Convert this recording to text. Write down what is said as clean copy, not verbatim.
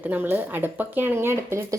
നമ്മൾ അടുപ്പൊക്കെ ആണെങ്കിൽ അടുപ്പിലിട്ട്.